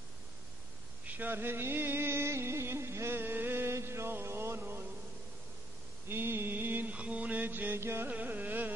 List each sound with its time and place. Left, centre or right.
1.0 s music: right
6.0 s mantra: right
8.1 s carnatic music: right